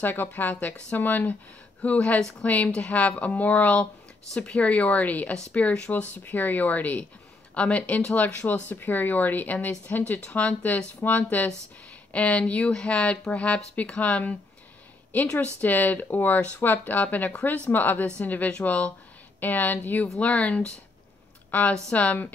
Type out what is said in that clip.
Psychopathic, someone who has claimed to have a moral superiority, a spiritual superiority, an intellectual superiority, and they tend to taunt this, flaunt this, and you had perhaps become interested or swept up in a charisma of this individual, and you've learned some